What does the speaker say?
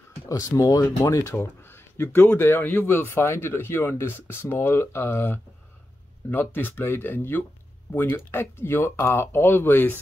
A small monitor. You go there and you will find it here on this small not displayed, and you, when you act, you are always